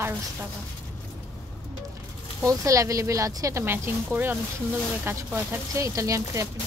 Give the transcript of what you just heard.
1200 টাকা। Wholesale available আছে। এটা ম্যাচিং করে অনেক সুন্দরভাবে কাজ করা থাকছে ইটালিয়ান ক্রেপের।